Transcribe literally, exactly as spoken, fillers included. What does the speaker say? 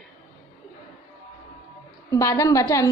বাদাম বাটা আমি।